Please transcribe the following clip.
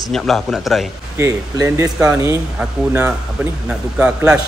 Senyap lah, aku nak try. Okay, plan dia sekarang ni aku nak apa ni, nak tukar clutch.